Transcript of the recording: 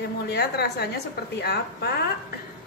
Saya mau lihat rasanya seperti apa.